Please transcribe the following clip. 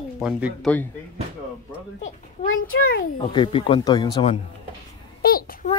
One big toy. Pick one toy. Okay, pick one toy. Unsa man? Pick one.